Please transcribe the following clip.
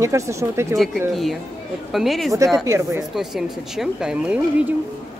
Мне кажется, что вот эти Где вот какие? Вот померить вот это первые. За 170 чем-то, и мы увидим.